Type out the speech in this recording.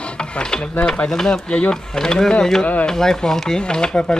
ไปเนิบๆไปเนิบๆอย่าหยุด ไปเรื่อยๆอย่าหยุดไล่ฟองทิ้งเอาไปไป